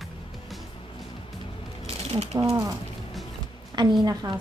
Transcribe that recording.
แล้วก็ อันนี้นะคะ